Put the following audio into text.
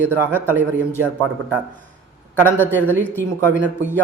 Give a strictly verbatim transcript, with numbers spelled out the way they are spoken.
எதிராக தலைவர் M. G. R. பாடுபட்டார். கடந்த தேர்தலில் தி. மு. க.,வினர் பொய்யான.